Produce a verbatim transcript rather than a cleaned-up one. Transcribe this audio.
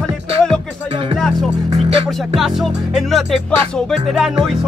Sale todo lo que sale al lazo. Así que por si acaso, en una te paso. Veterano hizo.